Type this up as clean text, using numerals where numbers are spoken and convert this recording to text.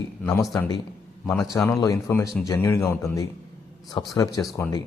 నమస్తే అండి. మన ఛానల్లో ఇన్ఫర్మేషన్ జెన్యూన్గా ఉంటుంది. సబ్స్క్రైబ్ చేసుకోండి.